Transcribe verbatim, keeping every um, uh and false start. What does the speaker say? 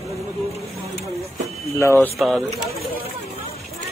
लो उस्ताद।